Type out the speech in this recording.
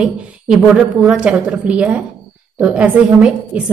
ये बॉर्डर पूरा चारों तरफ लिया है। तो ऐसे ही हमें इस।